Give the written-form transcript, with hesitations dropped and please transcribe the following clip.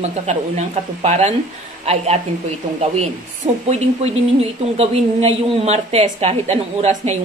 Magkakaroon ng katuparan ay atin po itong gawin. So, pwedeng-pwede ninyo itong gawin ngayong Martes, kahit anong oras ngayong